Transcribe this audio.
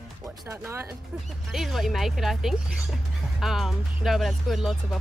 Watch that night. It is what you make it, I think. No, but it's good. Lots of